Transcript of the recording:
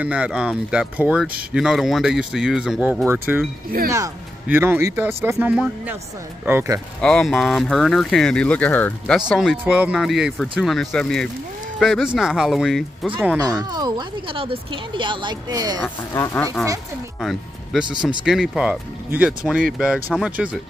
In that porch, you know, the one they used to use in World War II? No. You don't eat that stuff no more? No, sir. Okay. Oh, Mom, her and her candy. Look at her. That's only $12.98 for 278. Babe, it's not Halloween. What's going on? Oh, why they got all this candy out like this? They tempting me. This is some Skinny Pop. You get 28 bags. How much is it?